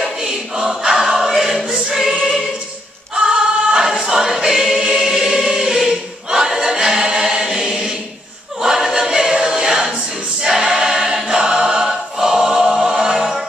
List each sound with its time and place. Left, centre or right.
0.0 s choir: centre
3.2 s choir: centre